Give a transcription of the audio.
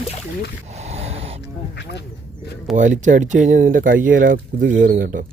വലിച്ചടിച്ചു കഴിഞ്ഞാൽ നിന്റെ കയ്യേലാ ഇത് കയറും കേട്ടോ.